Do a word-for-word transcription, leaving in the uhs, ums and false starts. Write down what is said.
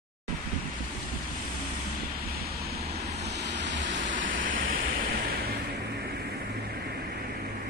(no speech)